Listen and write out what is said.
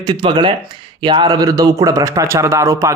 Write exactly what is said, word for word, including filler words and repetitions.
ವ್ಯಕ್ತಿತ್ವಗಳೇ. ಯಾರ ವಿರುದ್ಧವೂ ಕೂಡ ಭ್ರಷ್ಟಾಚಾರದ ಆರೋಪ.